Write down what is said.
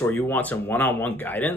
Or you want some one-on-one guidance,